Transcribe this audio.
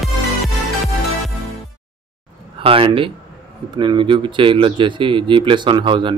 Hi అండి, ఇప్పుడు నేను మీకు చూపించే ఇల్లు వచ్చేసి G+1 house అండి.